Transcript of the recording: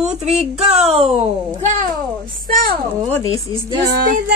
3, go! Go! So, Oh, this is the... you stay.